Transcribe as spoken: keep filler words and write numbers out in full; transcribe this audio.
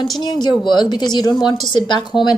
Continuing your work because you don't want to sit back home and